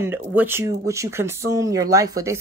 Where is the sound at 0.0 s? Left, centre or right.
Centre.